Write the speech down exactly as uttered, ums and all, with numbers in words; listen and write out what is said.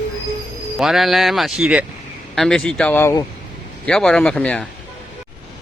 ဝါရန်လမ်းမှာရှိတဲ့ M B C Tower ကိုရောက်ပါတော့မှာခင်ဗျာ။